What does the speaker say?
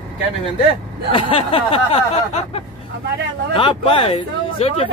Quer me vender? Não. Amarelão é Rapaz, se eu tiver.